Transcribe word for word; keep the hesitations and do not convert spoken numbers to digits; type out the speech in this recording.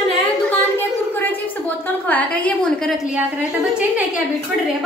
दुकान के कुरकुरे चिप्स बहुत कम खवाया कर, ये भून कर रख लिया करे तो बच्चे नहीं क्या हैबिट पड़ रहे हैं।